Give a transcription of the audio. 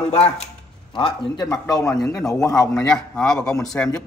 Đó, những trên mặt đôn là những cái nụ hoa hồng này nha. Đó, bà con mình xem giúp.